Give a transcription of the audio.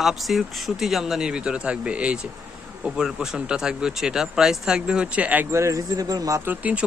Half silk সুতি জামদানির ভিতরে থাকবে। এই যে উপরের পোর্শনটা থাকবে হচ্ছে এটা। প্রাইস থাকবে হচ্ছে একবারে রিজনেবল মাত্র 300।